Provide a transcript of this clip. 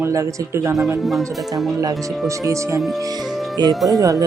লাগছে একটু জানাবেন, মাংসটা কেমন লাগছে, কষিয়েছি আমি। এরপরে জল।